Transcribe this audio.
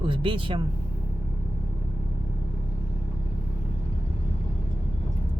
Узбіччям.